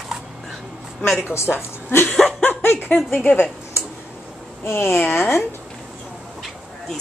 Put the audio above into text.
Medical stuff. I couldn't think of it. And these.